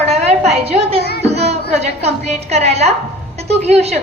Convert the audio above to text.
थोडा वेळ पाहिजे होता ना तुझं प्रोजेक्ट कंप्लीट करायला, तर तू घेऊ शकतो.